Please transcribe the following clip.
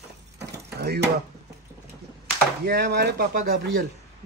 अरे ये है हमारे पापा गाब्रियल।